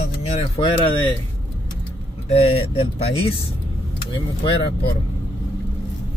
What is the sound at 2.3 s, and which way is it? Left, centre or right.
Speech, left.